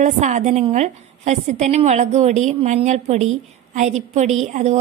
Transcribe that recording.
സാധനങ്ങൾ ഫസ്റ്റ് തന്നെ മുളക് പൊടി, മഞ്ഞൾപ്പൊടി, അരിപ്പൊടി, അതുപോലെ.